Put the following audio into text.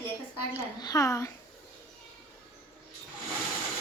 एकच काढला ना? हा.